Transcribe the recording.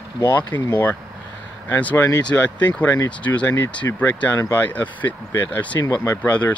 Walking more. And so what I need to, I think what I need to do is I need to break down and buy a Fitbit. I've seen what my brother